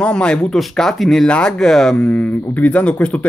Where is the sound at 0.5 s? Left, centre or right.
Centre.